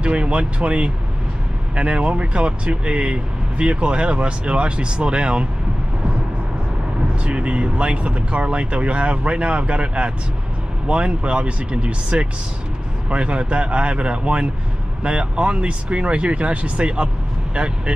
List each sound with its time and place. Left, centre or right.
0.0 s speech: right
7.2 s speech: right